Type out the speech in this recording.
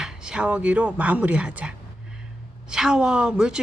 샤워기로 마무리하자. 샤워 물줄.